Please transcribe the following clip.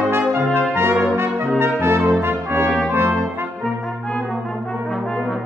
(no speech)